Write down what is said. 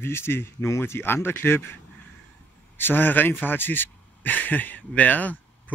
Vist i nogle af de andre klip, så har jeg rent faktisk været.